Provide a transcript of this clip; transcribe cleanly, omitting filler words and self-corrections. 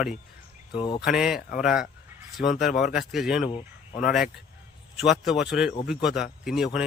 বাড়ি। তো ওখানে আমরা শ্রীমন্তার বাবার কাছ থেকে জেনে নেবো ওনার এক 74 বছরের অভিজ্ঞতা, তিনি ওখানে।